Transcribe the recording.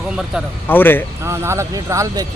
ತೊಗೊಂಬರ್ತಾರೆ. ಅವರೇ. ಹಾಂ, 4 ಲೀಟ್ರ್ ಹಾಲು ಬೇಕು.